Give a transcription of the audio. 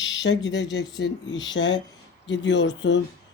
İşe gideceksin, işe gidiyorsun.